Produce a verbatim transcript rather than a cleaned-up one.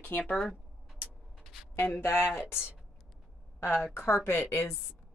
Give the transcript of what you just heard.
Camper, and that uh, carpet is